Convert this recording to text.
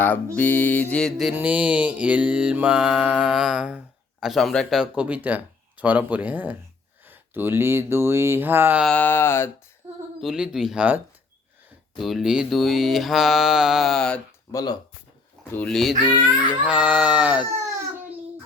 রাব্বি জিদনি ইলমা। আসো আমরা একটা কবিতা ছড়া পড়ি। হ্যাঁ, তুলি দুই হাত, তুলি দুই হাত, তুলি দুই হাত, বলো, তুলি দুই হাত।